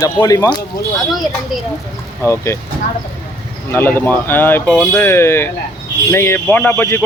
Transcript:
போலிமா? அதுவும் 2 25. ஓகே, நல்லதுமா. இப்போ வந்து நீங்கள் போண்டா பஜ்ஜி.